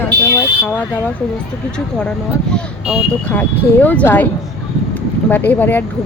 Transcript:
আসা হয়, খাওয়া দাওয়া সমস্ত কিছু করানো হয়, তো খেয়েও যায়, বাট এবারে আর।